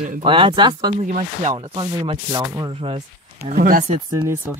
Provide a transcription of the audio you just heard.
Oh ja, das soll mir jemand klauen. Das soll mir jemand klauen, ohne Scheiß. Ja, wenn das jetzt demnächst auf